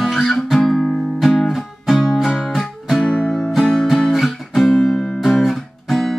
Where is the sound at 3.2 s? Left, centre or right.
Centre.